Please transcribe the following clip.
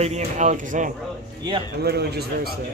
Radiant Alakazam. Yeah. I literally just versed that.